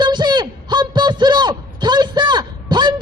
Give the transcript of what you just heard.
정신 헌법 수록 결사.